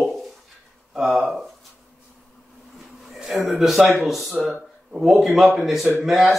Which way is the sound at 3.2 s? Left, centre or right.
Centre.